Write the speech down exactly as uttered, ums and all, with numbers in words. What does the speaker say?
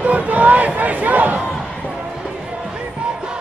¡Instituto es traición!